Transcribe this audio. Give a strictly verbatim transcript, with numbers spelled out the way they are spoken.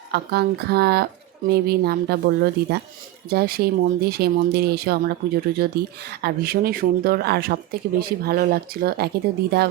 আকাঙ্ক্ষা মেবি নামটা বললো দিদা। যাই সেই মন্দির, সেই মন্দিরে এসেও আমরা পুজো টুজো দিই। আর ভীষণই সুন্দর, আর সবথেকে বেশি ভালো লাগছিলো একে তো দিদা।